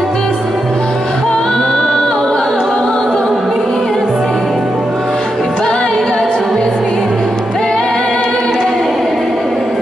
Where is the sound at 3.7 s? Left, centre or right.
Centre.